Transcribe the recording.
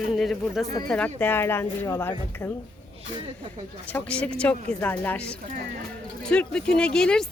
Ürünleri burada satarak değerlendiriyorlar bakın. Çok şık, çok güzeller. Türkbükü'ne gelirse.